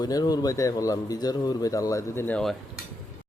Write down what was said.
বোনের হুর বাইতে বললাম, বিজয়ের হুর বাইতে আল্লাহ যদি নেওয়া হয়।